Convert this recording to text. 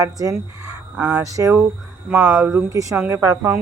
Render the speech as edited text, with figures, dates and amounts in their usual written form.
Guardian, সেও মা রুমকির সঙ্গে পারফর্ম।